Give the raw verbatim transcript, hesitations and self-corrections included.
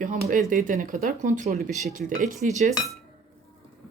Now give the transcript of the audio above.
Bir hamur elde edene kadar kontrollü bir şekilde ekleyeceğiz.